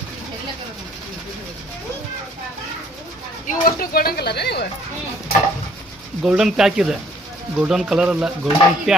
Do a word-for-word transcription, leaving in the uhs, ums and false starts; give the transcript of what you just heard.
ಇವು ಅಷ್ಟು golden colour ನೀವು. ಗೋಲ್ಡನ್ ಪ್ಯಾಕ್ ಇದೆ, ಗೋಲ್ಡನ್ ಕಲರ್ ಅಲ್ಲ, ಗೋಲ್ಡನ್ ಪ್ಯಾಕ್.